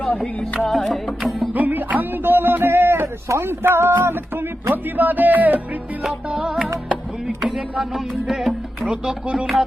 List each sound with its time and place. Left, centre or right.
0.6 s music: centre
1.5 s music: right
3.4 s speech: right
4.7 s speech: right
6.1 s music: centre
7.3 s a sound: centre
7.9 s music: centre
8.9 s speech: centre